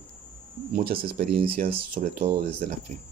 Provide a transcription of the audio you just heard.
Muchas experiencias, sobre todo desde la fe.